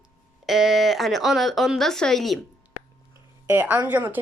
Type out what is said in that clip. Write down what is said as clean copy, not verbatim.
Hani onu da söyleyeyim. Amcama.